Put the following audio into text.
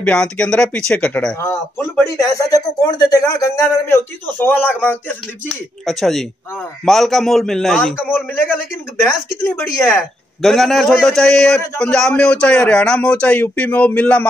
ब्यांत के अंदर है, पीछे कटड़ा है। हाँ, फुल बड़ी भैंस है, देखो कौन दे देगा। गंगानगर में होती तो 1.25 लाख मांगते हैं संदीप जी। अच्छा जी। हाँ। माल का मोल मिलना है जी। माल का मोल मिलेगा, लेकिन भैंस कितनी बड़ी है। गंगानगर छोड़ो, चाहे पंजाब में हो, चाहे हरियाणा में हो, चाहे यूपी में हो, मिलना।